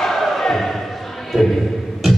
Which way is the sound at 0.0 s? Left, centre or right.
Centre.